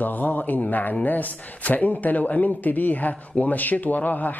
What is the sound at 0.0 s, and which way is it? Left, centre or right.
Speech, left.